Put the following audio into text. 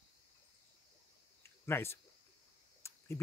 Nice.